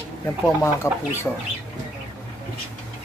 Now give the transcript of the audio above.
Yan po mga kapuso.